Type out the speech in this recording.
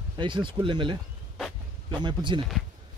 Aici sunt sculele mele, eu am mai puține.